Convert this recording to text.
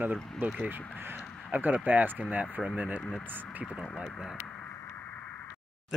Another location. I've got to bask in that for a minute, and people don't like that.